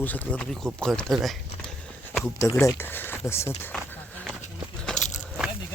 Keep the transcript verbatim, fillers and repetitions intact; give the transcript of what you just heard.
बघू शकता तुम्ही, खूप खडतर आहे, खूप दगड आहेत रस्त्यात.